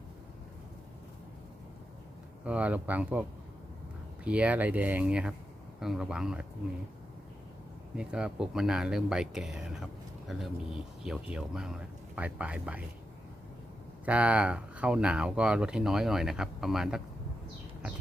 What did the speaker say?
ก็ระวังพวก เพี้ยไรแดงเนี่ยครับต้องระวังหน่อยพวกนี้ นี่ก็ปลูกมานานเริ่มใบแก่นะครับ ก็เริ่มมีเหี่ยวๆมั่งแล้วปลายใบ ถ้าเข้าหนาวก็ลดให้น้อยหน่อยนะครับ ประมาณสัก อาทิตย์